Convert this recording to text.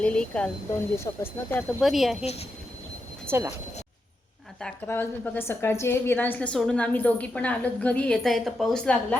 आलेली काल 2 दिवसापासून, ते आता बरी आहे. चला, आता 11 वाजले बघा सकाळचे. विरांशला सोडून आम्ही दोघी पण आलोत घरी. येता येता पाऊस लागला.